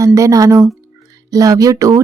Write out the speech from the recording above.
ಅಂದೆ ನಾನು. Love you too.